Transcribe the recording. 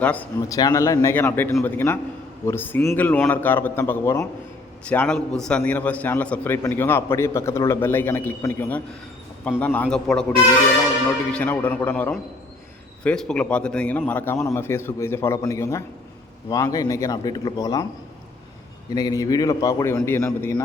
Cars. நம்ம சேனலில் இன்றைக்கான அப்டேட்னு பார்த்தீங்கன்னா, ஒரு சிங்கிள் ஓனர் காரை பற்றி தான் பார்க்க போகிறோம். சேனலுக்கு புதுசாக இருந்தீங்கன்னா ஃபஸ்ட் சேனலை சப்ஸ்கிரைப் பண்ணிக்கோங்க. அப்படியே பக்கத்தில் உள்ள பெல் ஐக்கானை கிளிக் பண்ணிக்கோங்க. அப்போ தான் நாங்கள் போடக்கூடிய வீடியோலாம் ஒரு நோட்டிஃபிகேஷனாக உடனுக்குடன் வரும். ஃபேஸ்புக்கில் பார்த்துட்டு இருந்தீங்கன்னா மறக்காமல் நம்ம ஃபேஸ்புக் பேஜை ஃபாலோ பண்ணிக்கோங்க. வாங்க, இன்றைக்கான அப்டேட்டுக்குள்ளே போகலாம். இன்றைக்கி நீங்கள் வீடியோவில் பார்க்கக்கூடிய வண்டி என்னென்னு பார்த்தீங்கன்னா,